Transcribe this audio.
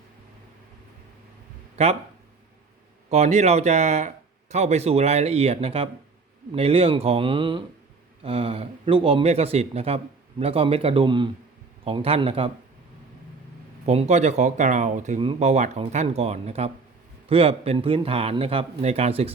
ครับ ก่อนที่เราจะเข้าไปสู่รายละเอียดนะครับ ในเรื่องของ ลูกอมเมฆสิทธิ์นะครับ แล้วก็เม็ดกระดุมของท่านนะครับ ผมก็จะขอกล่าวถึงประวัติของท่านก่อนนะครับ เพื่อเป็นพื้นฐานนะครับในการศึก